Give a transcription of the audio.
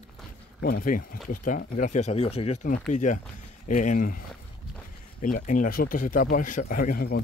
Bueno, en fin, esto está, gracias a Dios. Si esto nos pilla en las otras etapas, habíamos.